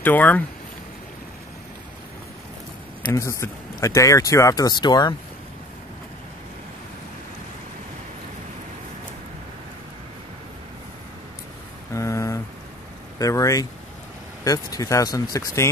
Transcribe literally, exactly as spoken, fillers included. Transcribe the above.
Storm. And this is the, a day or two after the storm. Uh, February fifth, two thousand sixteen.